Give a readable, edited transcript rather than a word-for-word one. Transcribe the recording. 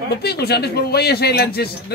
Bapi ko si Andres, pero waya sa lunches.